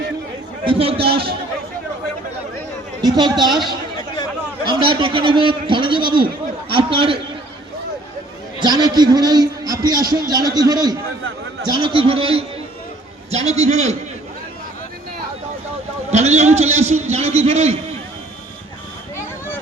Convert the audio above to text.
দীপক দাস, দীপক দাস, আমরা ডেকে নেব। ধনঞ্জয় বাবু, আপনার জানকী ঘোড়ই, আপনি আসুন। জানকী ঘোড়ই, জানকী ঘোড়ই, জানকী ঘোড়ই, ধনঞ্জয় বাবু চলে আসুন। জানকী ঘোড়ই।